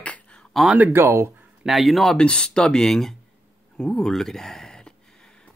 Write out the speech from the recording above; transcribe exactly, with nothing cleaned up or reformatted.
On the go. Now, you know I've been studying. Ooh, look at that.